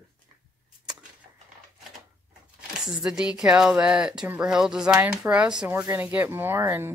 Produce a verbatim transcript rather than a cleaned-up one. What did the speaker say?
This is the decal that Timberhill designed for us, and we're going to get more and